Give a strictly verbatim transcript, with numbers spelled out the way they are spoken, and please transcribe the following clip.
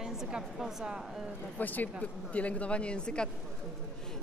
Języka poza... Właściwie pielęgnowanie języka.